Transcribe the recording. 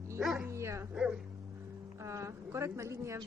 І коректна лінія.